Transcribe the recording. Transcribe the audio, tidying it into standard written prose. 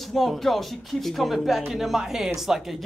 Won't go. She keeps coming back into my hands like a